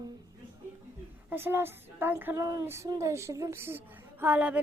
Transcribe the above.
Mesela ben kanalın ismini değiştirdim. Siz hala benim